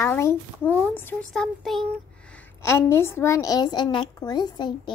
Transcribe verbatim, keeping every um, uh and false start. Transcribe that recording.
Ballet clothes or something. And this one is a necklace, I think.